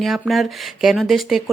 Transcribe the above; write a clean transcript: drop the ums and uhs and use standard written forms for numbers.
আপনার কেন দেশ ত্যাগ?